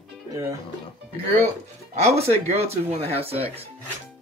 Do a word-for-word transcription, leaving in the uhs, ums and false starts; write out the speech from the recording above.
Yeah. I don't know. Girl, I would say girls just want to have sex.